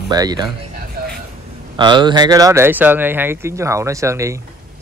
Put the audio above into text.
Bệ gì đó. Ừ, hai cái đó để sơn đi, hai cái kiến chú hậu nó sơn đi.